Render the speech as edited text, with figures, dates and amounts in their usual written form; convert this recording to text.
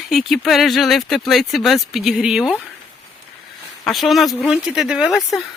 Які пережили в теплиці без підігріву. А що у нас в ґрунті, ти дивилася?